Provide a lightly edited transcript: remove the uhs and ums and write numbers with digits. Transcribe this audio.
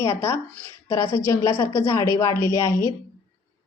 आता. तर असं जंगलासारखं झाडे वाढलेले आहेत.